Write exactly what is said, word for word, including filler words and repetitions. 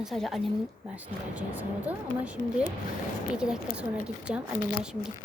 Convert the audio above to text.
Sadece annemin Mersin'e geleceğini sanıyordu. Ama şimdi bir iki dakika sonra gideceğim. Annemler şimdi gitti.